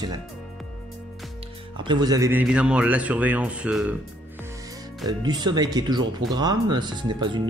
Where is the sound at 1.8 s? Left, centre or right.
Centre.